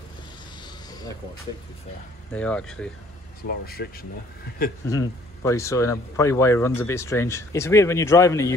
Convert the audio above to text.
They're quite thick, to be fair. They are actually. It's a lot of restriction there. Probably so, and probably why it runs a bit strange. It's weird when you're driving it, you